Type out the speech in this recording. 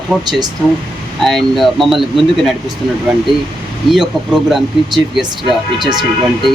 Support చేస్తూ and మమ్మల్ని ముందుకు నడిపిస్తున్నటువంటి ఈ యొక్క ప్రోగ్రామ్కి చీఫ్ గెస్ట్గా ఇచ్చేసినటువంటి.